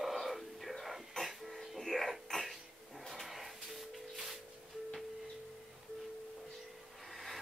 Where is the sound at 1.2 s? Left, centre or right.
Centre.